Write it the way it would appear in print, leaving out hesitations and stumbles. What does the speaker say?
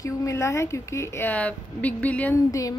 क्यों मिला है? क्योंकि big billion day.